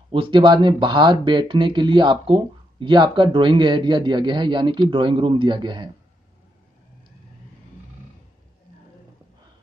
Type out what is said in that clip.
उसके बाद में बाहर बैठने के लिए आपको ये आपका ड्राइंग एरिया दिया गया है, यानी कि ड्राइंग रूम दिया गया है।